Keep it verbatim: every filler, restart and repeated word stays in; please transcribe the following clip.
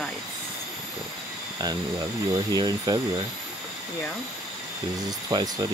Nights. Good. And well, you were here in February. Yeah. This is twice for the.